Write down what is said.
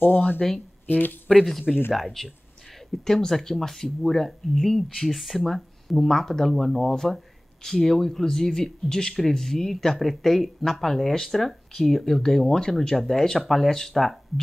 Ordem e previsibilidade. E temos aqui uma figura lindíssima no mapa da Lua Nova, que eu, inclusive, descrevi, interpretei na palestra que eu dei ontem, no dia 10. A palestra está